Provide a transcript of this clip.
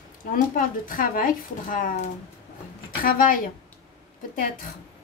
Là, on nous parle de travail, il faudra du travail peut-être.